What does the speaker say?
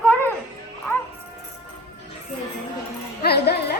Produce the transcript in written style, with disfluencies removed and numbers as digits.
हळद आणला.